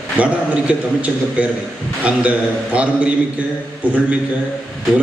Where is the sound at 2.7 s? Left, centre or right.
Centre.